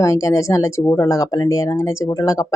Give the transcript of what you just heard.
വാങ്ങിക്കാമെന്ന് വിചാരിച്ചു. നല്ല ചൂടുള്ള കപ്പലണ്ടിയായിരുന്നു. അങ്ങനെ ചൂടുള്ള കപ്പ.